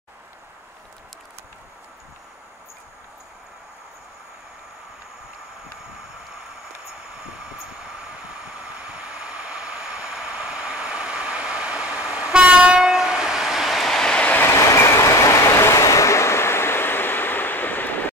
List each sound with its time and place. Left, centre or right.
8.7 s vehicle: centre
14.5 s vehicle: left